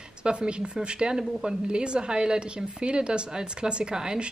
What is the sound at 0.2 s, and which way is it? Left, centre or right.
A woman's voice, right.